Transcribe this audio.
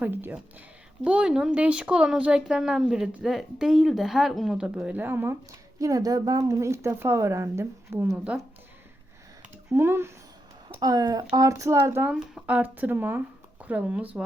Gidiyor. Bu oyunun değişik olan özelliklerinden biri de değil de her Uno'da böyle ama yine de ben bunu ilk defa öğrendim bu Uno'da. Bunun artılardan arttırma kuralımız var.